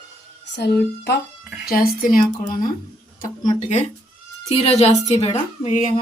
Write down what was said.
ಸ್ವಲ್ಪ ಜಾಸ್ತಿನೇ ಹಾಕ್ಕೊಳ್ಳೋಣ ತಕ್ಕ ಮಟ್ಟಿಗೆ, ತೀರಾ ಜಾಸ್ತಿ ಬೇಡ, ಮೀಡಿಯಮ್.